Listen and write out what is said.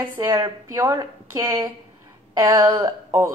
Ser peor que el.